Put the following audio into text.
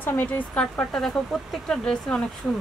আমি এটা স্কার্ট পার্টটা দেখো, প্রত্যেকটা ড্রেসই অনেক সুন্দর।